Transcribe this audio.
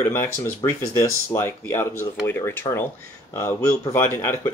A maxim as brief as this, like the atoms of the void are eternal, will provide an adequate